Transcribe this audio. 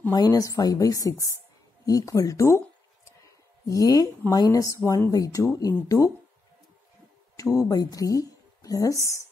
Minus 5 by 6 equal to a minus 1 by 2 into 2 by 3 plus.